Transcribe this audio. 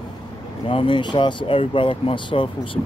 You know what I mean? Shout out to everybody like myself who